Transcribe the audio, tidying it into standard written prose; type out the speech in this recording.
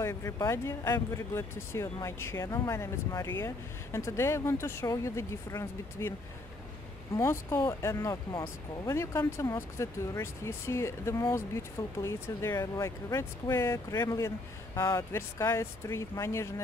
Everybody, I'm very glad to see you on my channel. My name is Maria, and today I want to show you the difference between Moscow and not Moscow. When you come to Moscow as a tourist, you see the most beautiful places there, like Red Square, Kremlin, Tverskaya Street, Manezhnaya.